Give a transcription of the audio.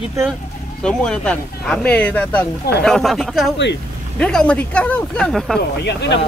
Kita semua datang. Amir tak datang. Ada rumah Tikah. Dia kat rumah Tikah tau sekarang. Oh, ingat kan.